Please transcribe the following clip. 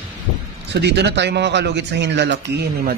So dito na tayo mga kalugit sa Hinlalaki ni